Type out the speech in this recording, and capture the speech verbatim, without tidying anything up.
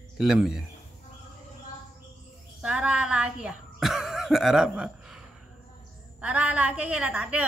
Gelem ya. Para lagi ya. Arapa? Para lagi kira tak ada.